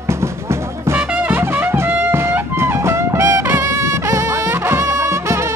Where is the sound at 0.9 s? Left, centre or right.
Right.